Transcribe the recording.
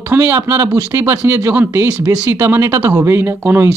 প্রথমেই আপনারা বুঝতেই পারছেন যে যখন 23 বেশি, তার মানে এটা তো হবেই না কোনো।